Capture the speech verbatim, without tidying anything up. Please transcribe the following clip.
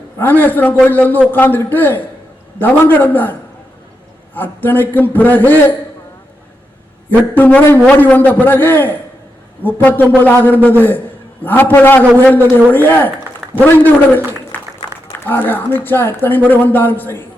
ராமேஸ்வரம் கோயிலில் வந்து உட்கார்ந்துக்கிட்டு தவம் கிடந்தார். அத்தனைக்கும் பிறகு எட்டு முறை மோடி வந்த பிறகு முப்பத்தொன்பதாக இருந்தது நாற்பதாக உயர்ந்ததை ஒழிய குறைந்து விடவில்லை. ஆக அமித்ஷா எத்தனை முறை வந்தாலும் சரி.